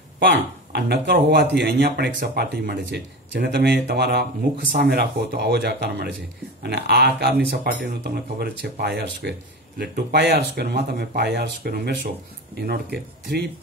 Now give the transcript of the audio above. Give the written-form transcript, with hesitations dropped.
પણ આ નક્કર હોવાથી અહીંયા પણ એક સપાટી મળે છે, જેને તમે તમારા મુખ સામે રાખો તો આવો જ આકાર મળે છે. અને આ આકારની સપાટીનું તમને ખબર જ છે pi R square, એટલે 2 પાઈ આર સ્ક્વેરમાં તમે pi R square ઉમેરશો, એનો અર્થ કે 3.